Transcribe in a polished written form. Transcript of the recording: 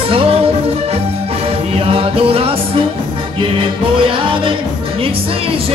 Są. Ja do lasu nie pojadę, niech se jedzie.